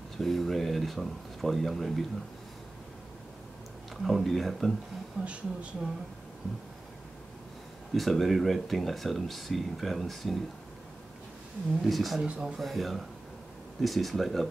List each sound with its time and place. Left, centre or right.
0.2 s speech: centre
4.0 s speech: centre
5.2 s speech: right
7.9 s speech: centre
11.8 s speech: centre
12.2 s speech: centre
12.5 s speech: centre